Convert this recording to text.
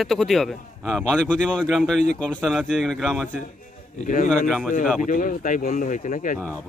তো ক্ষতি হবে। হ্যাঁ, বাঁধের ক্ষতি হবে। গ্রামটার এই যে কবরস্থান আছে, এখানে গ্রাম আছে, এই জন্যই ওরা গ্রামবাসীরা আপত্তি করেছে। তাই বন্ধ হয়েছে নাকি? হ্যাঁ।